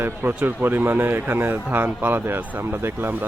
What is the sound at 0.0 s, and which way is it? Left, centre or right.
A man's voice, right.